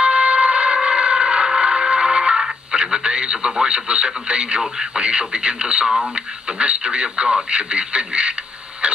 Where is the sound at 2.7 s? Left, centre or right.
Right.